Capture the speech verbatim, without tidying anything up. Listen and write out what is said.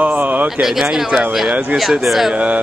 Oh, okay. Now you tell me. Yeah. I was gonna yeah, sit there. So uh...